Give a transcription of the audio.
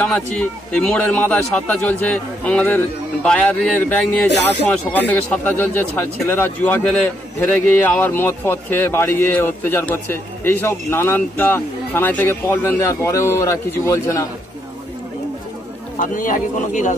জানাচ্ছি, এই মোড়ের মাথায় 7টা চলছে, আমাদের বায়ারের ব্যাগ নিয়ে যাওয়ার সময় সকাল থেকে 7টা চলছে, ছেলেরা জুয়া খেলে হেরে গিয়ে আবার মদ ফদ খেয়ে বাড়ি গিয়ে অত্যাচার করছে। এইসব নানানটা থানায় থেকে প্রবলেম দেওয়ার পরেও ওরা কিছু বলছে না। আপনি আগে কোনো কি?